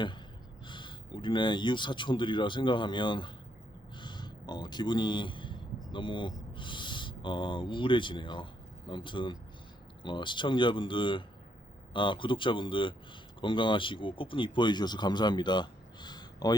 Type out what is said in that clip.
우리네 이웃 사촌들이라 생각하면 기분이 너무 우울해지네요. 아무튼 시청자분들, 구독자분들 건강하시고 꽃분이 이뻐해 주셔서 감사합니다.